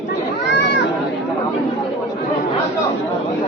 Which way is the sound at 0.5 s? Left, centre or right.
Left.